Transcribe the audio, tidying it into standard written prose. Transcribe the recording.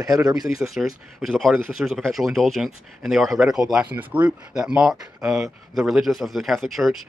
Head of Derby City Sisters, which is a part of the Sisters of Perpetual Indulgence, and they are a heretical, blasphemous group that mock the religious of the Catholic Church.